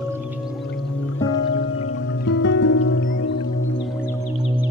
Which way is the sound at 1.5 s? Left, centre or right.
Left.